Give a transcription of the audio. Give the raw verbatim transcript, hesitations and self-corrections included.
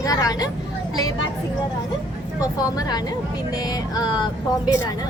സിംഗറാണ്, play back സിംഗറാണ്, പെർഫോമറാണ്. പിന്നെ ബോംബെയിലാണ്.